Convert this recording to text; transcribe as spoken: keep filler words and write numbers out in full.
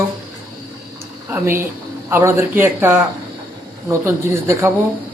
আমি আপনাদেরকে একটা নতুন জিনিস দেখাবো।